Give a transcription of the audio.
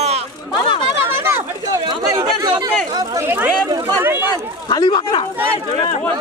बाबा इधर सामने। खाली बघ ना।